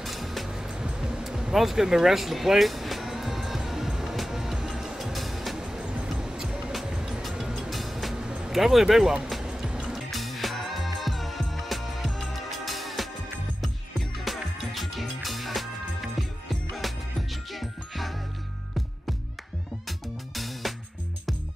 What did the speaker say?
I'm just getting the rest of the plate. Definitely a big one.